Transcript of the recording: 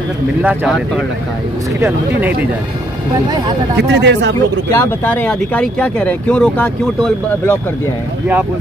मिलना चाह रहे थे, उसके लिए अनुमति नहीं दी जा रही। कितनी देर से आप लोग रुके? क्या बता रहे हैं अधिकारी, क्या कह रहे हैं, क्यों रोका, क्यों टोल ब्लॉक कर दिया है? ये आप।